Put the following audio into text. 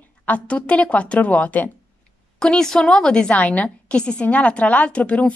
a tutte le quattro ruote. Con il suo nuovo design, che si segnala tra l'altro per un